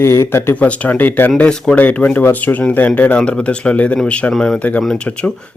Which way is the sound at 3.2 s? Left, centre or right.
Left.